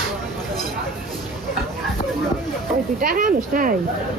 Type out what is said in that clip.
ওই তুই টাকা আনিস নাই?